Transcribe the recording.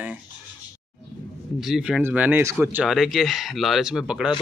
जी friends, मैंने इसको चारे के लालच में पकड़ा।